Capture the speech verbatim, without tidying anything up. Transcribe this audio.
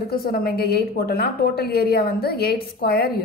இருக்குது. ஸோ நம்ம இங்கே எயிட் போட்டலாம். டோட்டல் ஏரியா வந்து எயிட் ஸ்கொயர்.